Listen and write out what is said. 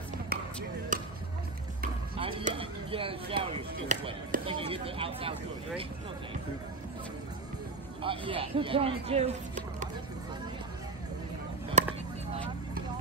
You get out of the shower, you're still sweaty. It's like you hit the outdoors. Right? Okay. Yeah. 2-10-2.